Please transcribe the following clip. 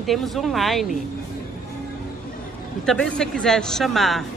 Vendemos online. E também se você quiser chamar